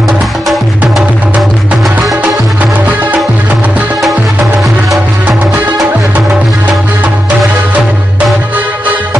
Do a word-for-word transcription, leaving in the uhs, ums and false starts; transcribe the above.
(no speech)